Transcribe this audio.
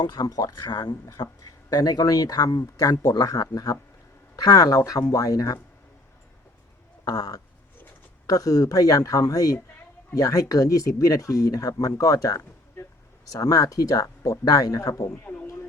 ต้องทำพอร์ตค้างนะครับ แต่ในกรณีทำการปลดรหัสนะครับ ถ้าเราทำไวนะครับ ก็คือพยายามทำให้ อย่าให้เกิน 20 วินาทีนะครับ มันก็จะ สามารถที่จะปลดได้นะครับผม